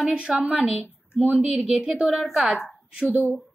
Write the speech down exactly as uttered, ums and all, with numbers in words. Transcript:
সম্মানে মন্দির গেঁথে তোলার কাজ শুধু।